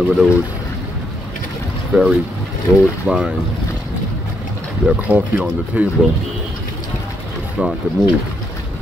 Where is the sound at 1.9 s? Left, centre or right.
Centre.